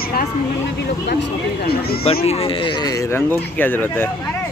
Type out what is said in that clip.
Last moment में भी लोग बाग शॉपिंग कर रहे हैं। बट ये रंगों की क्या ज़रूरत है?